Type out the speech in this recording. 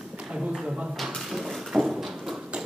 I go to the bathroom.